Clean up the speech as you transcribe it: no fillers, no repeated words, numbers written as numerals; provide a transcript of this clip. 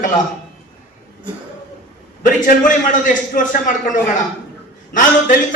ಅಲ್ಲ, ಬರೀ ಚಳವಳಿ ಮಾಡೋದು ಎಷ್ಟು ವರ್ಷ ಮಾಡ್ಕೊಂಡು ಹೋಗೋಣ? ನಾನು ದಲಿತ.